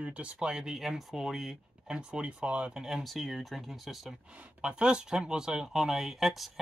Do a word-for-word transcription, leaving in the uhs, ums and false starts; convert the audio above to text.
Display the M forty, M forty-five and M C U drinking system. My first attempt was on a X.